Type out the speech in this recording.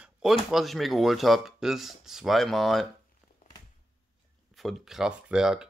Und was ich mir geholt habe, ist zweimal von Kraftwerk.